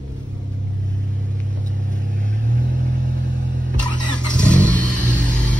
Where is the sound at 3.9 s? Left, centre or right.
Centre.